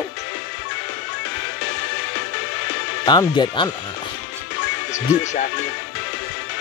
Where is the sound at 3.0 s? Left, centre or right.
Centre.